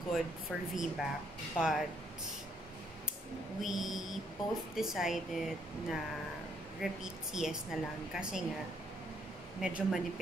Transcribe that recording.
Good for VBAC, but we both decided na repeat CS na lang kasi nga medyo manipis.